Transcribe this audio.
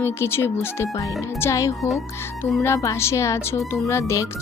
আমি কিছুই বুঝতে পারি না। যাই হোক, তোমরা পাশে আছো, তোমরা দেখছো।